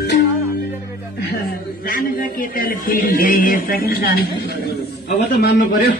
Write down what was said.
जानु केटाले फिल्म धेरै हेर्छ कि जानु। अब त मान्नु पर्यो।